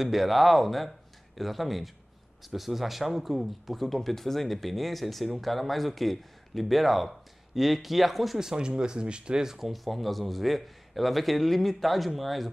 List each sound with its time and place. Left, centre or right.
0.0 s speech: centre
8.4 s speech: centre
9.7 s speech: centre